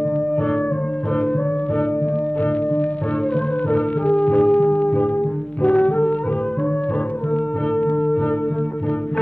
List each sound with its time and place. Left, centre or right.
3.7 s music: left
5.6 s brass instrument: left
7.7 s music: left